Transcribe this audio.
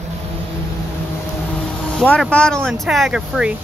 Water bottle and tag are free.